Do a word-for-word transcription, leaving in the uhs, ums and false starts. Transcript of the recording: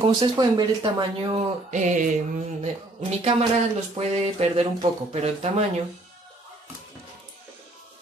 Como ustedes pueden ver, el tamaño, eh, mi cámara los puede perder un poco, pero el tamaño.